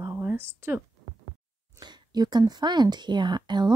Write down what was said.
Flowers too. You can find here a